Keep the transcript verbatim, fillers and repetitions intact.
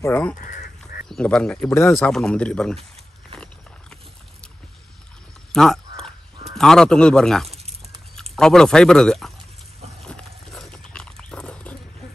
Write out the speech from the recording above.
பழம் இங்கே பாருங்கள், இப்படி தான் சாப்பிடணும் முந்திரி. பாருங்கள், நான் நாராக தொங்குது பாருங்கள், அவ்வளோ ஃபைபர் அது.